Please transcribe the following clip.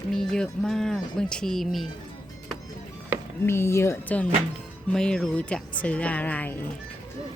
มีเยอะมาก บางทีมีเยอะจนไม่รู้จะซื้ออะไร